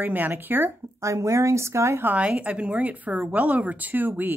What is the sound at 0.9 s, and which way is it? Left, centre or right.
Speech, right.